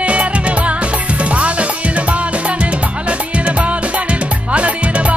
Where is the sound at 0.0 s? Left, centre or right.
Right.